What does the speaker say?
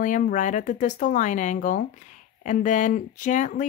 Right at the distal line angle, and then gently